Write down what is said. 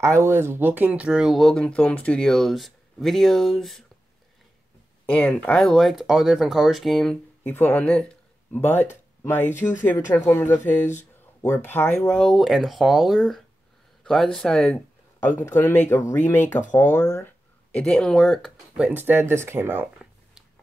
I was looking through Logan Film Studios videos, and I liked all the different color schemes he put on this, but my two favorite Transformers of his were Pyro and Hauler. So I decided I was going to make a remake of Hauler. It didn't work, but instead this came out.